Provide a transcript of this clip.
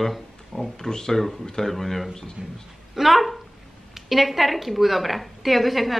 Oprócz tego koktajlu nie wiem, co z nim jest. No. I nektarynki były dobre. Ty jadłeś nektarynki?